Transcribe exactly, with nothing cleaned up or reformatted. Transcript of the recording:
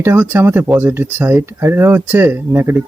এটা হচ্ছে আমাদের পজিটিভ সাইড আর এটা হচ্ছে নেগেটিভ।